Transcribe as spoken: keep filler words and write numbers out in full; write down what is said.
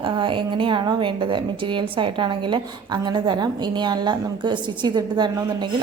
എങ്ങനെയാണോ വേണ്ടത്, മെറ്റീരിയൽസ് ആയിട്ടാണെങ്കിൽ അങ്ങനെ തരാം. ഇനി അല്ല, നമുക്ക് സ്റ്റിച്ച് ചെയ്തിട്ട് തരണമെന്നുണ്ടെങ്കിൽ.